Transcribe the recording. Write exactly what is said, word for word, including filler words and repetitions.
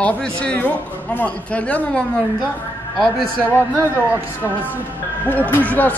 A B S yok ama İtalyan olanlarında A B S var. Nerede o akis kafası? Bu okuyucular.